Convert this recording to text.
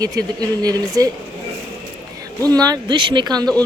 Getirdik ürünlerimizi. Bunlar dış mekanda.